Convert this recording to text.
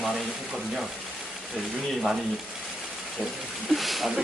많이 했거든요. 네, 눈이 많이. 네,